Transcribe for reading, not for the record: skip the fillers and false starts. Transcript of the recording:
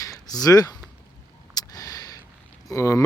З.